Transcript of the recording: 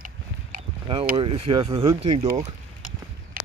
Or if you have a hunting dog.